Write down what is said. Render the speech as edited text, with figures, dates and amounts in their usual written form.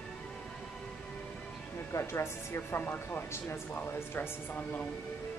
We've got dresses here from our collection as well as dresses on loan.